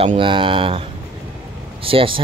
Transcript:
Dòng xe.